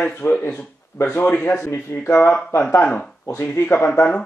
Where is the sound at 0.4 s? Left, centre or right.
Left.